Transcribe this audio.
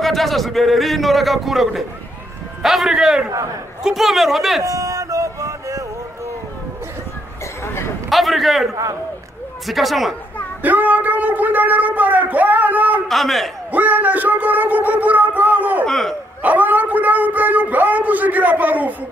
Wakatarisa zibere rino rakakura kudai. Afrika yedu kupomerwa bedzi. Afrika yedu dzika shamwari. Ivo vakamukunda neropa regwayana. Amen. Uye neshoko rokupupura kwavo. Havana kuda upenyu bwavo kusvikira parufu.